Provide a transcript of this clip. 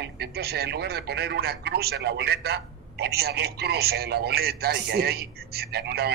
Entonces, en lugar de poner una cruz en la boleta, ponía dos cruces en la boleta y ahí se te anulaba.